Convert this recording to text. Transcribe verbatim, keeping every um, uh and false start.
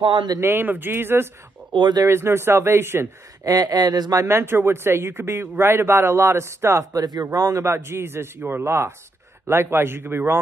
Upon the name of Jesus, or there is no salvation. And, and as my mentor would say, you could be right about a lot of stuff, but if you're wrong about Jesus, you're lost. Likewise, you could be wrong.